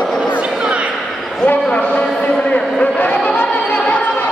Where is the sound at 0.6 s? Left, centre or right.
Right.